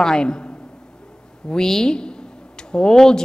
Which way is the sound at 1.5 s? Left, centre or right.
Centre.